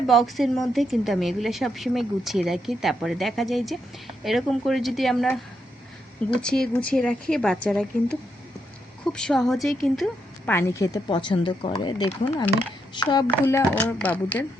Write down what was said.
বক্সের মধ্যে কিন্তু আমি এগুলো সবসময় গুছিয়ে রাখি। তারপরে দেখা যায় যে এরকম করে যদি আমরা গুছিয়ে গুছিয়ে রাখি, বাচ্চারা কিন্তু খুব সহজেই কিন্তু পানি খেতে পছন্দ করে। দেখুন আমি সবগুলা ওর বাবুদের।